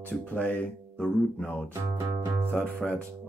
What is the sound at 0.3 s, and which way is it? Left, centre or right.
Speech, left.